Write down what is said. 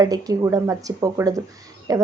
ఎప్పటికీ కూడా మర్చిపోకూడదు.